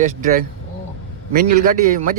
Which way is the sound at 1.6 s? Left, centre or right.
Right.